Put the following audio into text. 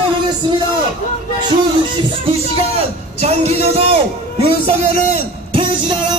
보겠습니다. 주 69시간 장기노동 윤석열은 퇴진하라.